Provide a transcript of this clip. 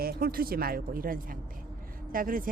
훑지 말고 이런 상태. 자, 그래서.